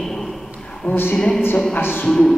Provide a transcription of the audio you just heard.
Un silenzio assoluto.